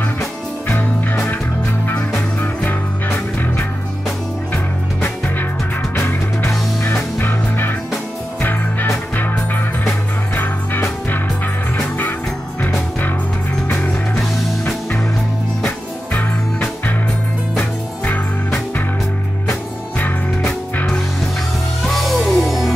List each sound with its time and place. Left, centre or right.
0.7 s music: left
5.9 s music: left
13.8 s music: left
20.0 s music: left
21.8 s music: centre